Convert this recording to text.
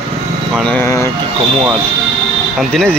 মানে কি কমু আর, শান্তি নাই।